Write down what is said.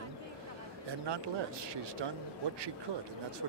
And not less. She's done what she could, and that's what